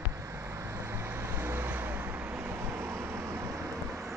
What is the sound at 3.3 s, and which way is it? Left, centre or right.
Vehicle, right.